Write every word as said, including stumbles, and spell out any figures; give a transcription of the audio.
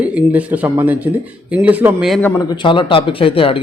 ఇంగ్లీష్కి సంబంధించింది. ఇంగ్లీష్లో మెయిన్గా మనకు చాలా టాపిక్స్ అయితే అడిగి.